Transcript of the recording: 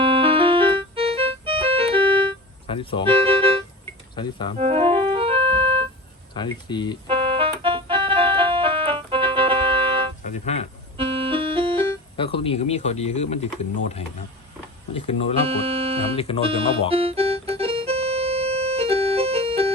32 33 34 35แล้วข้อดีก็มีข้อดีคือมันจะขึ้นโน้ตให้นะครับ มันจะขึ้นโน้ตแล้วกดนะครับมันจะขึ้นโน้ตขึ้นมาบอก